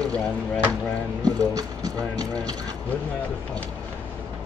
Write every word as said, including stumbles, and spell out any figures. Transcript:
Run, run, run, Rudolph, run, run. Where's my other phone?